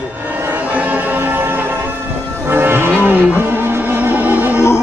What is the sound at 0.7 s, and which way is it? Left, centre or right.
Music, right.